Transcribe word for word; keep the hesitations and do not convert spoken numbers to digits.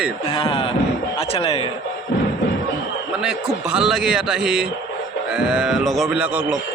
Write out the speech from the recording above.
हाँ, अच्छा लगेगा। মানে খুব ভাল লাগে ইয়াত আহি, এ, লগৰবিলাকক লগ।